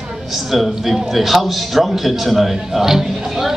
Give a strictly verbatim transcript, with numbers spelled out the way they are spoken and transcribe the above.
The, the, the house drum kit tonight. Um,